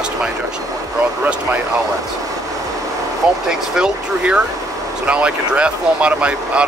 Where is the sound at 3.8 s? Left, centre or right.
Centre.